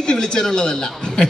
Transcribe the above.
വിളിച്ചതിനുള്ളതല്ല.